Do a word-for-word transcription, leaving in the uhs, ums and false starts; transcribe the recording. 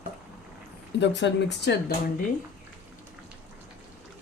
ఇది ఒకసారి మిక్స్ చేద్దామండి.